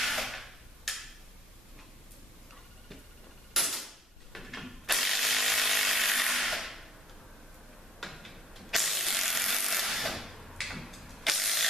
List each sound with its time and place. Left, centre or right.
0.0 s a sound: centre
3.5 s ratchet: centre
8.0 s ratchet: centre